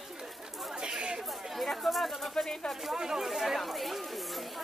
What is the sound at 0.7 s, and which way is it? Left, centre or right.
Chatter, right.